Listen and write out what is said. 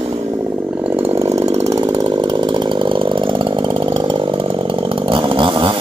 (no speech)